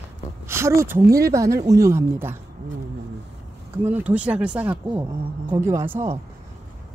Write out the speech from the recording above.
하루 종일반을 운영합니다. 그러면은 도시락을 싸갖고 거기 와서.